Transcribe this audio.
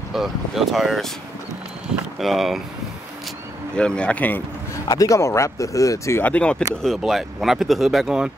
Bell tires. And yeah, man, I can't. I think I'm gonna wrap the hood too. I think I'm gonna put the hood black. When I put the hood back on,